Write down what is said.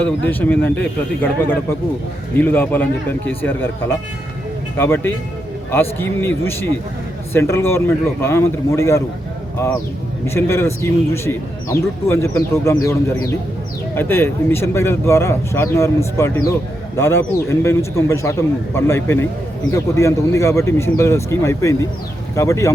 ఉద్దేశం ఏంటంటే ప్రతి గడప గడపకు నీళ్లు దాపాలని చెప్పాను కేసీఆర్ గారి కల. కాబట్టి ఆ స్కీమ్ని చూసి సెంట్రల్ గవర్నమెంట్లో ప్రధానమంత్రి మోడీ గారు ఆ మిషన్ భగీరథ స్కీమ్ని చూసి అమృత్ 2 అని చెప్పని ప్రోగ్రామ్ తేవడం జరిగింది. అయితే ఈ మిషన్ భగీరథ ద్వారా షాద్నగర్ మున్సిపాలిటీలో దాదాపు 80 నుంచి 90% పనులు అయిపోయినాయి. ఇంకా కొద్దిగా అంత ఉంది కాబట్టి మిషన్ భగీరథ స్కీమ్ అయిపోయింది. కాబట్టి.